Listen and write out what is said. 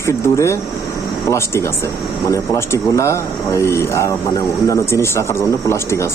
Fit দূরে plastic আছে, মানে প্লাস্টিকগুলা ওই মানে অন্যান্য জিনিস রাখার জন্য প্লাস্টিক আছে।